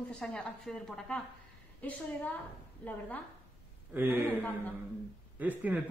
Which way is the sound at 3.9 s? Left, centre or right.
Right.